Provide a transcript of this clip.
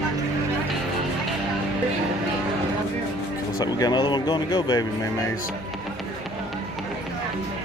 Looks like we got another one going to go, baby Maymays.